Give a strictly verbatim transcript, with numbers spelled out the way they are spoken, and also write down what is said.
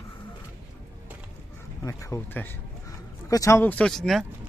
Ана кавуташ. Ко чанд пул гуфтосид, не?